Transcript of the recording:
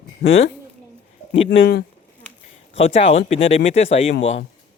หือ นิดนึง ข้าวเจ้ามันเป็นจั่งใด เม็ดใสๆ บ่